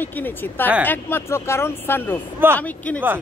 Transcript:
কিনেছি তার একমাত্র কারণ সানরুফ। আমি কিনেছি।